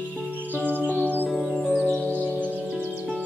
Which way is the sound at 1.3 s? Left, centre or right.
Centre.